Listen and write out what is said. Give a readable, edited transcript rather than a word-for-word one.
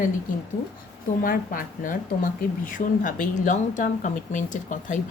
কিন্তু তোমার পার্টনার তোমাকে ভীষণভাবেই লং টার্ম কমিটমেন্টের কথাই।